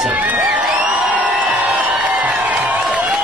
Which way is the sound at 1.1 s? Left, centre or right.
Right.